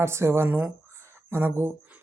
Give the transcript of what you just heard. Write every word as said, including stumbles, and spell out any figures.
Seven మనకు.